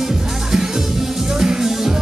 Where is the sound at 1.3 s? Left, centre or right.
Centre.